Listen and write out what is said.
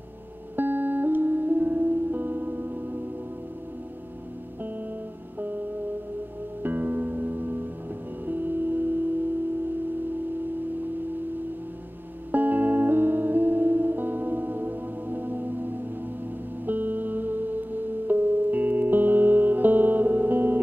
(no speech)